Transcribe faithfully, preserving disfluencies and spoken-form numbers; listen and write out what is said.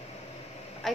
I